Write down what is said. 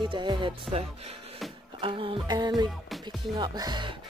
Day ahead, so and we're picking up.